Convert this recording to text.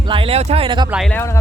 ไหลแล้วใช่นะครับไหลแล้วนะครับ